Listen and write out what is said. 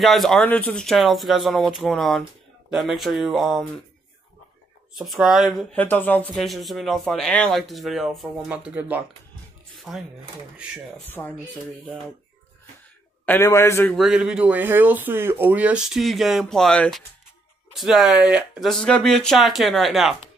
You guys are new to this channel, if you guys don't know what's going on, then make sure you subscribe, hit those notifications to be notified, and like this video for 1 month of good luck. Finally, holy shit, I finally figured it out. Anyways, we're going to be doing Halo 3 ODST gameplay today. This is going to be a chat can right now.